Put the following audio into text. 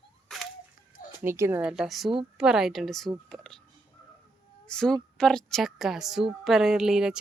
നിൽക്കുന്നത് കേട്ടോ. സൂപ്പറായിട്ടുണ്ട്, സൂപ്പർ സൂപ്പർ ചക്ക, സൂപ്പർ ഏർലിയിലെ.